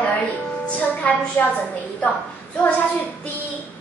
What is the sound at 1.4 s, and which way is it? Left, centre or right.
Speech, left.